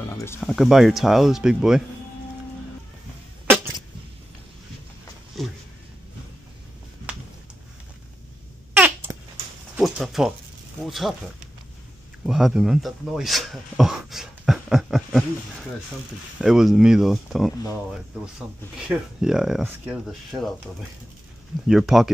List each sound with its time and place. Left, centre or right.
0.2 s speech: centre
8.7 s babbling: centre
9.8 s a sound: centre
10.8 s speech: centre
16.3 s speech: centre
21.6 s speech: centre